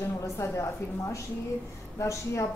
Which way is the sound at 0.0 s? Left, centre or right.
Left.